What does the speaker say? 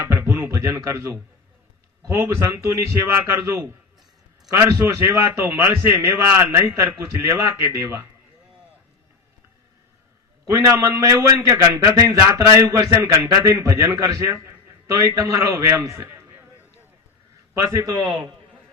પ્રભુનું ભજન કરજો, ખૂબ સંતોની સેવા કરજો. કરશો સેવા તો મળશે મેવા, નહીતર કુછ લેવા કે દેવા. કોઈના મનમાં એવું હોય ને કે ઘંટા થઈને જાત્રા એવું કરશે ને ઘંટા થઈને ભજન કરશે, તો એ તમારો વેમ છે. પછી તો.